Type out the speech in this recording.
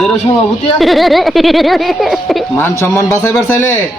সভাপতি আছে। মান সম্মান বাঁচাইবার চাইলে।